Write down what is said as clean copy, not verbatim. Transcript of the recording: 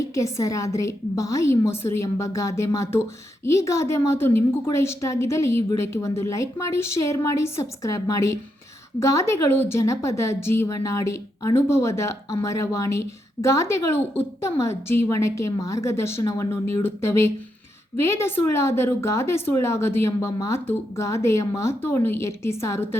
ಕೆಸರಾದರೆ ಬಾಯಿ ಮೊಸರು ಎಂಬ ಗಾದೆ ಮಾತು. ಈ ಗಾದೆ ಮಾತು ನಿಮಗೂ ಕೂಡ ಇಷ್ಟ ಆಗಿದ್ದಲ್ಲಿ ಈ ವಿಡಿಯೋಕ್ಕೆ ಒಂದು ಲೈಕ್ ಮಾಡಿ, ಶೇರ್ ಮಾಡಿ, ಸಬ್ಸ್ಕ್ರೈಬ್ ಮಾಡಿ. ಗಾದೆಗಳು ಜನಪದ ಜೀವನಾಡಿ, ಅನುಭವದ ಅಮರವಾಣಿ. ಗಾದೆಗಳು ಉತ್ತಮ ಜೀವನಕ್ಕೆ ಮಾರ್ಗದರ್ಶನವನ್ನು ನೀಡುತ್ತವೆ. ವೇದ ಸುಳ್ಳಾದರೂ ಗಾದೆ ಸುಳ್ಳಾಗದು ಎಂಬ ಮಾತು ಗಾದೆಯ ಮಹತ್ವವನ್ನು ಎತ್ತಿ ಸಾರುತ್ತದೆ.